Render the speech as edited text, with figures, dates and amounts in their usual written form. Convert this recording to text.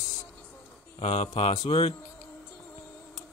Password.